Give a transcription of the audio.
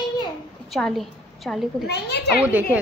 Charlie, Charlie को देख, वो देखेगा।